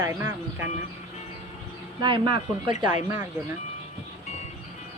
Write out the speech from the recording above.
ายมากเหมือนกันนะ ได้มากคุณก็จ่ายมากอยู่นะ